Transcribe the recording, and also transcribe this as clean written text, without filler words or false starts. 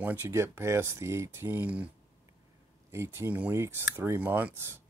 Once you get past the 18 weeks, 3 months,